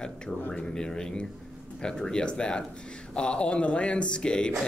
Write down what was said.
Patterning, yes, that, on the landscape.